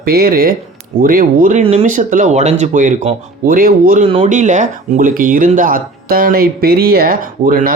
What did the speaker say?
பேர் ஒரே ஒரு நிமிஷத்தில் உடஞ்சி போயிருக்கும். ஒரே ஒரு நொடியில் உங்களுக்கு இருந்த அத்தனை பெரிய ஒரு